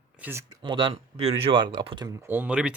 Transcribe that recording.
Fizik, modern biyoloji vardı Apotem'in. Onları bitirdim.